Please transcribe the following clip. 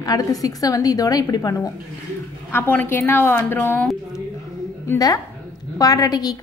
அடுத்து சிக்ஸை வந்து இதோட இப்படி பண்ணுவோம். அப்போ உனக்கு என்ன வந்துடும்? இந்த குவாட்ராட்டிக்.